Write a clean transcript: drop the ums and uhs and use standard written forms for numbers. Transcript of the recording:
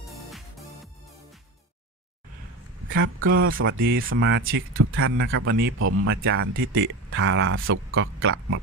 ครับก็สวัสดีสมาชิกทุกท่านนะครับ วันนี้ผมอาจารย์ทิติธาราสุขก็กลับมา